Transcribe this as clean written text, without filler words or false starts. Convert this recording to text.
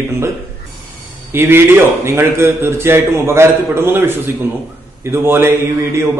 ഈ വീഡിയോ നിങ്ങൾക്ക് തീർച്ചയായിട്ടും ഉപകാരത്തിൽപ്പെടുമെന്ന് വിശ്വസിക്കുന്നു. ഇതുപോലെ ഈ വീഡിയോ.